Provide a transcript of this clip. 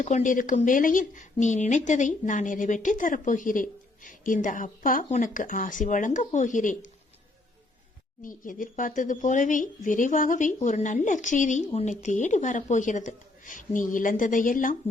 கொண்டிருக்கும் வேளையில் நீ நினைத்ததை நான் நிறைவேற்றி தரப்போகிறேன். இந்த அப்பா உனக்கு ஆசி வழங்கப் போகிறேன். நீ எதிர்பார்த்தது போலவே விரைவாகவே ஒரு நல்ல செய்தி உன்னை தேடி வரப்போகிறது. நீ இழந்ததையெல்லாம்.